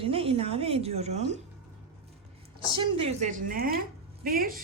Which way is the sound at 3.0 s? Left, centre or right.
Right.